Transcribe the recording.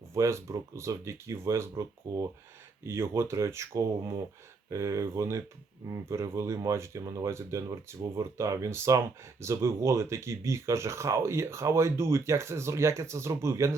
Вестбрук, завдяки Вестбруку і його триочковому вони перевели матч, я маю на увазі денверці, в овертайм. Він сам забив гол і такий біг, каже: How I do it, як я це зробив? Я не